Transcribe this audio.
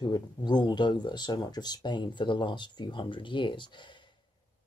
Who had ruled over so much of Spain for the last few hundred years.